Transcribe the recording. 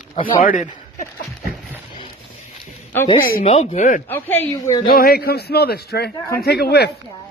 I farted. Okay. They smell good. Okay, you weirdo. No, hey, come smell this, Trey. Come take a whiff.